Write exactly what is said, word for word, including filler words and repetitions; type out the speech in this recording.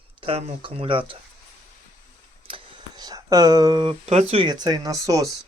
Термоакумулятор. Е, працює цей насос.